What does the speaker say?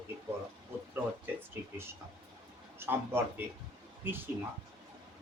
পুত্র হচ্ছে শ্রীকৃষ্ণ। সম্পর্কে পিসিমা।